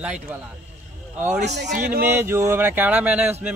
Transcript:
Light वाला। और इस सीन में जो हमारा कैमरा मैन है उसमें।